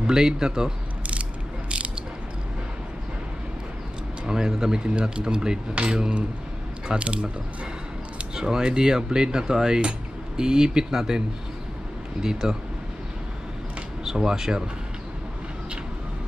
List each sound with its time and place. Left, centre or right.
0.0 s speech: centre
4.3 s speech: centre
5.8 s cutlery: right
7.0 s speech: right
8.4 s speech: centre
14.0 s speech: centre